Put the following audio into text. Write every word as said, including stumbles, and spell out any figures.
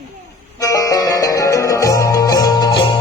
(no speech)